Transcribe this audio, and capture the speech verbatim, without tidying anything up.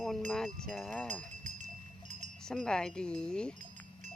อนมาจ้า สำบายดี